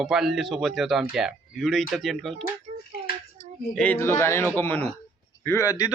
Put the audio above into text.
गोपाल सोबत येतो आमच्या. व्हिडिओ इथंच एंड करतो. ए तुझं गाणे नको म्हणू. व्हिडिओ. दिदू.